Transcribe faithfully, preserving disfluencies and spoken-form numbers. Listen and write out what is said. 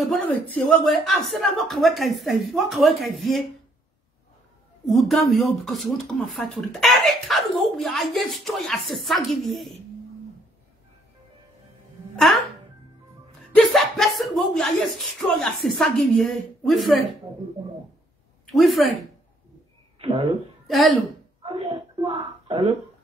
Bono me tie we we ah say na what can we can what can we can vie. Who damn you because you want to come and fight for it. Anytime you we are yes joy as a sagi. Huh? The same person where we are yes destroy as a sagi. We friend. We friend. Hello. Hello. Hello.